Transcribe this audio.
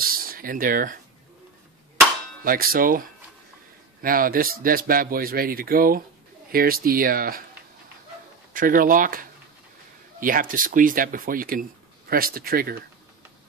In there, like so. Now this bad boy is ready to go. Here's the trigger lock. You have to squeeze that before you can press the trigger.